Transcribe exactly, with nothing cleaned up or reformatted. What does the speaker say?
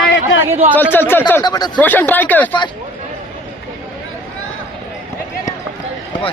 चल चल चल चल रोशन, ट्राय कर.